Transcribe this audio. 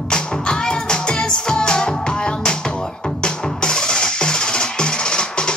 Eye on the dance floor, eye on the door.